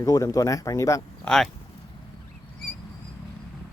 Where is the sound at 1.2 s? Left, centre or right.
Centre.